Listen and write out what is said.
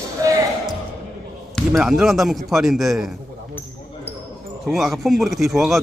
이게 만약 안 들어간다면 98인데 저분 아까 폼 보니까 되게 좋아가지고.